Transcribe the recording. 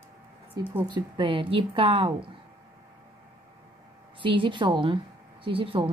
16 18 29 42 42